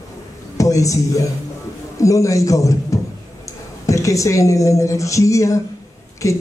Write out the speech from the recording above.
Poesia, non hai corpo, perché sei nell'energia che